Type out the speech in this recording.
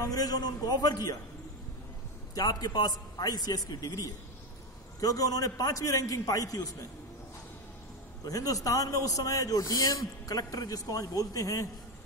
अंग्रेजों ने उनको ऑफर किया कि आपके पास आईसीएस की डिग्री है, क्योंकि उन्होंने 5वीं रैंकिंग पाई थी उसमें। तो हिंदुस्तान में उस समय जो डीएम कलेक्टर जिसको आज बोलते हैं,